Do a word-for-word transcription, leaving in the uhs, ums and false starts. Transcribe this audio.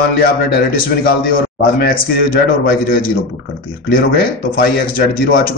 मान लिया आपने, डेरिवेटिव्स भी निकाल दिए और बाद में एक्स की जगह जेड और वाई की जगह जीरो पुट कर दिया। क्लियर हो गए? तो five x Z zero आ चुका।